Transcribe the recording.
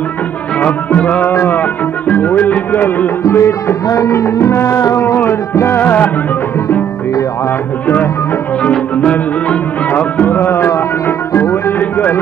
الأفراح والقلب تهنى وارتاح، في عهده شفنا الأفراح والقلب.